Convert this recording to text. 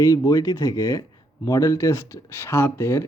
এই বইটি থেকে মডেল টেস্ট 7-এর।